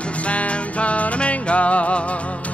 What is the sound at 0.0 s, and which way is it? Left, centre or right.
Music, left.